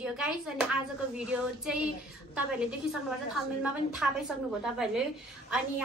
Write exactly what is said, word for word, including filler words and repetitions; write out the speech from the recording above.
Guys. अनि आजको video चाहिँ तपाईँहरूले देखिसक्नुभएको छ, थम्बनेलमा पनि थाहा पाइसक्नुभयो तपाईँहरूले। अनि।